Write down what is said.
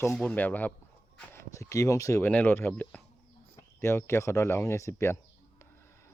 สมบูรณ์แบบแล้วครับ สกีผมซื้อไว้ในรถครับ เดี๋ยวเกี่ยวข้าวดอนแล้วผมยังสิเปลี่ยน